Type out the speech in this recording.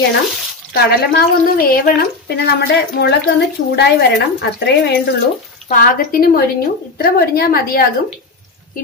കടലമാവ് ഒന്ന് വേവണം, പിന്നെ നമ്മുടെ മുളകൊന്ന് ചൂടായി വരണം, അത്രേ വേണ്ടുള്ളൂ. പാകത്തിന് മൊരിഞ്ഞു, ഇത്ര മൊരിഞ്ഞാൽ മതിയാകും.